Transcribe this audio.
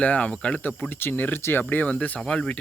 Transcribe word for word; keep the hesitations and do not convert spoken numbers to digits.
அவ கழுத்தை பிடிச்சி நெரிச்சு அப்படியே வந்து சவால் விட்டு.